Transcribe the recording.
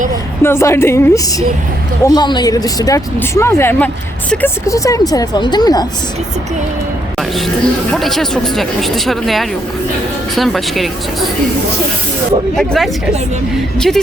Nazar değmiş. Ondan da yere düştü. Dert düşmez yani, ben sıkı sıkı tutarım telefonu, değil mi Naz? Sıkı sıkı. Burada içerisi çok sıcakmış. Dışarıda yer yok. Sanırım başka yere gideceğiz. Bak güzel çıkarsın. Kötü.